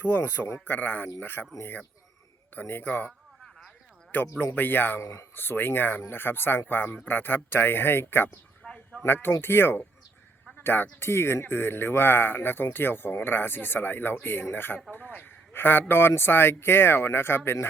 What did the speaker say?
ช่วงสงกรานต์นะครับนี่ครับ ตอนนี้ก็ จบลงไปอย่างสวยงามนะครับ สร้างความประทับใจให้กับ นักท่องเที่ยว จากที่อื่นๆ หรือว่านักท่องเที่ยวของราศีสไลด์เราเองนะครับ หาดดอนทรายแก้วนะครับเป็น